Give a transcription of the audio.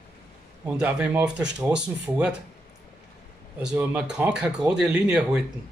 Und auch wenn man auf der Straße fährt, also man kann keine gerade Linie halten.